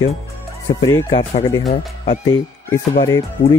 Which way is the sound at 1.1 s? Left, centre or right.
Left.